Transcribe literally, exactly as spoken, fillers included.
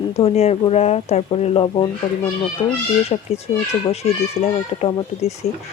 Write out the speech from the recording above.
ধনিয়ার গুঁড়া, তারপরে লবণ পরিমাণ মতো দিয়ে সব কিছু হচ্ছে বসিয়ে দিয়েছিলাম। একটা টমেটো দিছি।